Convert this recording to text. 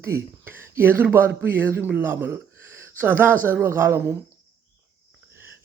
எதிர்பார்ப்பு ஏதுமில்லாமல் சதா சர்வ காலமும்.